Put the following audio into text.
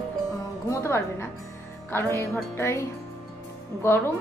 ঘুমোতে পারবে না, কারণ এই ঘরটাই গরম।